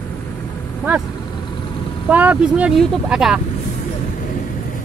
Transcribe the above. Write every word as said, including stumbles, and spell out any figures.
Mas, Pak Bismillah di YouTube ada.